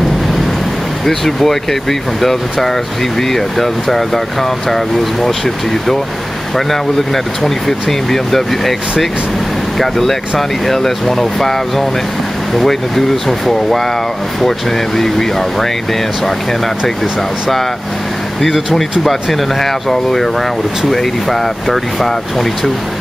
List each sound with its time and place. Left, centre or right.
1.0 s speech: centre
7.4 s speech: centre
9.8 s speech: centre
15.0 s speech: centre
19.3 s speech: centre